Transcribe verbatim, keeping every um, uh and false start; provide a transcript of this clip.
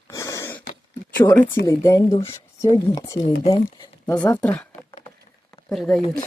Вчора цілий день дощ, сьогодні цілий день. На завтра передають.